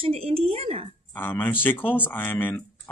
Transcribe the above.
Indiana. My name is Jay Kolls. I am an